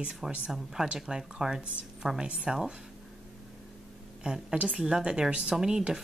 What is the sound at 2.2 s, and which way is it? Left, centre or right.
Speech, right.